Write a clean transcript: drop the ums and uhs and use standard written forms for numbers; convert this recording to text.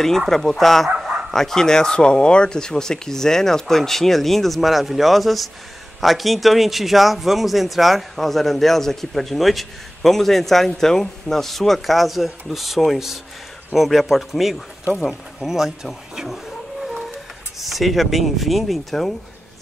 Para botar aqui, né, a sua horta, se você quiser, né, as plantinhas lindas, maravilhosas. Aqui então, gente, já vamos entrar, as arandelas aqui para de noite. Vamos entrar então na sua casa dos sonhos. Vamos abrir a porta comigo? Então vamos lá então, gente. Seja bem-vindo então.